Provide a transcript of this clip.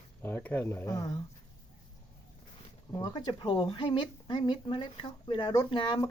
หนาแค่ไหนอะ หัวก็จะโผล่ให้มิดให้มิดเมล็ดเขาเวลารดน้ำ